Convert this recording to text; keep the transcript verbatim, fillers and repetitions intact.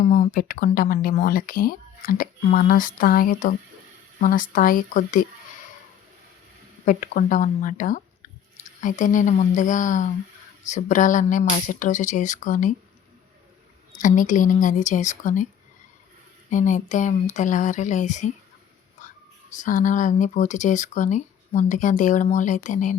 మేము పెట్టుకుంటామండి మూలకి. అంటే మన స్థాయితో మన స్థాయి కొద్దీ పెట్టుకుంటాం అన్నమాట. అయితే నేను ముందుగా శుభ్రాలన్నీ మరుసటి రోజు చేసుకొని, అన్నీ క్లీనింగ్ అది చేసుకొని, నేనైతే తెల్లవారి లేచి స్నానాలన్నీ పూర్తి చేసుకొని ముందుగా దేవుడి మూల అయితే నేను.